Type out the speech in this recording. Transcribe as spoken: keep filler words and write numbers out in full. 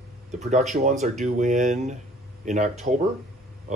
The production ones are due in in October.